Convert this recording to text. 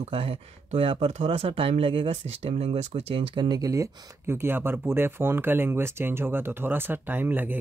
चुका है। तो यहाँ पर थोड़ा सा टाइम लगेगा सिस्टम लैंग्वेज को चेंज करने के लिए, क्योंकि यहाँ पर पूरे फ़ोन का लैंग्वेज चेंज होगा तो थोड़ा सा टाइम लगेगा।